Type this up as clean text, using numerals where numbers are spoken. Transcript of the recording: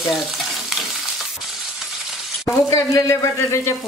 त्यात उकडलेले बटाट्याच्या.